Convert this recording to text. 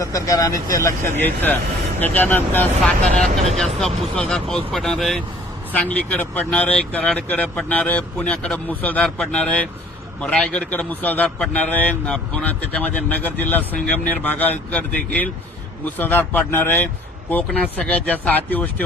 सतर्क राहण्याचे लक्षात घ्यायचं. त्याच्यानंतर साताऱ्याकडे जास्त मुसळधार पाऊस पडणार आहे, सांगलीकडे पडणार आहे, कराडकडे पडणार आहे, पुण्याकडे मुसळधार पडणार आहे, रायगडकडे मुसळधार पडणार आहे. पुन्हा त्याच्यामध्ये नगर जिल्हा, संगमनेर भागाकडे देखील मुसळधार पडणार आहे. कोकणात सगळ्यात जास्त अतिवृष्टी.